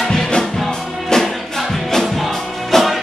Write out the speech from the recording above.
Nothing goes wrong. As if nothing goes wrong.